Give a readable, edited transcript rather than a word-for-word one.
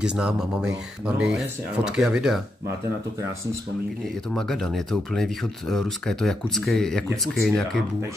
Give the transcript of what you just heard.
Znám a mám jejich fotky a videa. Máte na to krásné vzpomínky. Je to Magadan, je to úplně východ Ruska, je to jakutský nějaký bůh.